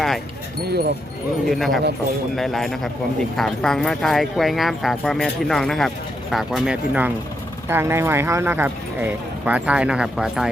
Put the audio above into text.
มีอยู่ครับ นี่อยู่นะครับขอบคุณหลาย ๆ นะครับ ผมที่ขามฟังมาทายกล้วยงามฝากพ่อแม่พี่น้องนะครับฝากพ่อแม่พี่น้องทางในห้อยเฮานะครับ ขวาไทยนะครับขวาไทย